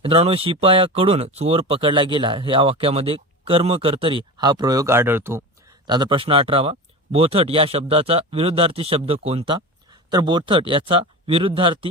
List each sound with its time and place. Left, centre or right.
0.0 s speech: centre